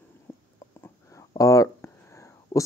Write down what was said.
और।